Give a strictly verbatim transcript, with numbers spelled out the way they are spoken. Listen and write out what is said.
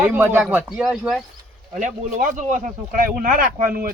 એ મજાક વધી હશે. અલ્યા, બોલવા જોવો છે છોકરા, એવું ના રાખવાનું હોય.